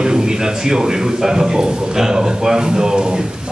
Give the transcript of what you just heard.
Illuminazione, lui parla poco, però quando.